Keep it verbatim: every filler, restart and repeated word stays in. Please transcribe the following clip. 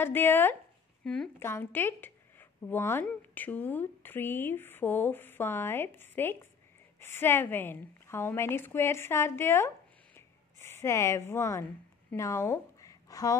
There? Hmm, count it. One, two, three, four, five, six, seven. How many squares are there? Seven. Now, how